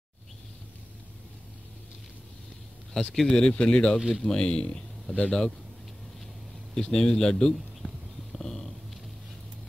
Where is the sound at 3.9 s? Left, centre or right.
Centre.